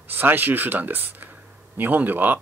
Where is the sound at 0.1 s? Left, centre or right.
Right.